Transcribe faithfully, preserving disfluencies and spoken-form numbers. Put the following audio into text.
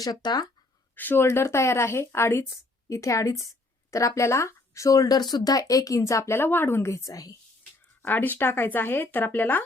शकता शोल्डर तयार आहे अडीच, इथे अडीच, तर आपल्याला शोल्डर सुद्धा एक इंच आपल्याला वाढवून घ्यायचं आहे. अडीच टाकायचं आहे तर आपल्याला.